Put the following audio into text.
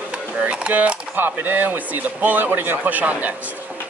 Very good. We pop it in. We see the bullet. What are you going to push on next?